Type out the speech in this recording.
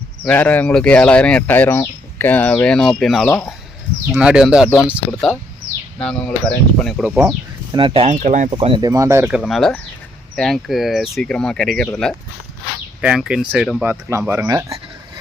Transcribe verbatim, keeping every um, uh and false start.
வேறு உங்களுக்கு ஏழாயிரம் எட்டாயிரம் க வேணும் அப்படின்னாலும் முன்னாடி வந்து அட்வான்ஸ் கொடுத்தா நாங்கள் உங்களுக்கு அரேஞ்ச் பண்ணி கொடுப்போம். ஏன்னா டேங்க்கெல்லாம் இப்போ கொஞ்சம் டிமாண்டாக இருக்கிறதுனால டேங்க்கு சீக்கிரமாக கிடைக்கிறதில்ல. டேங்க் இன்சைடும் பார்த்துக்கலாம் பாருங்கள்.